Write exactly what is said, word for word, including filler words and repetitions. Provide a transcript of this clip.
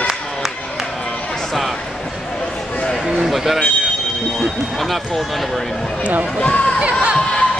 Smaller than uh, a sock. Right. Like that ain't happening anymore. I'm not folding underwear anymore. No.